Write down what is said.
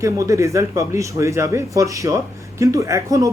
মধ্যে result publish হয়ে যাবে ফর শিওর। কিন্তু এখন।